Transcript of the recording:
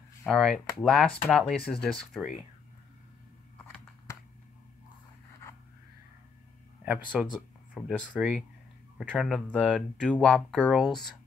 Alright, last but not least is disc 3. Episodes from disc 3. Return of the Duwop Girls.